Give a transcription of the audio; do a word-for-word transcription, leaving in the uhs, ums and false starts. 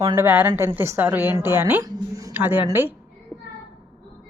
Warranty ఎంత ఇస్తారు ఏంటి అని. అదే అండి.